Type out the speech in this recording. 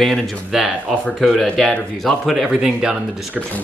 Advantage of that. Offer code Dad Reviews. I'll put everything down in the description.